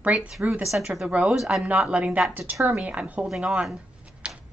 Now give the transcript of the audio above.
Right through the center of the rose. I'm not letting that deter me. I'm holding on.